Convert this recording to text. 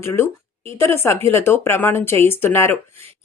మంత్రులు, ఇతర సభ్యులతో ప్రమాణం చేయిస్తున్నారు.